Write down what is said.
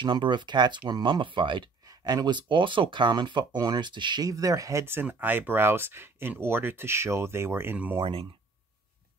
Number of cats were mummified, and it was also common for owners to shave their heads and eyebrows in order to show they were in mourning.